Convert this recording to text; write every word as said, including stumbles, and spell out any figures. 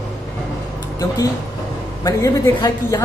क्योंकि मैंने ये भी देखा है कि यहाँ।